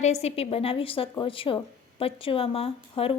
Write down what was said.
Recipe બનાવી શકો છો. પચવામાં હળવું.